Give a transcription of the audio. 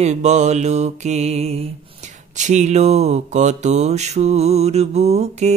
বলো কে, ছিল কত সুর বুকে।